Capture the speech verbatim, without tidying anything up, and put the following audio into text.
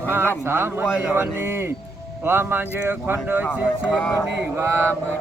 มาสามวันนี้วันนี้ว่ามาเยอะคนเลยสีสีมือนี้ว่ามือ.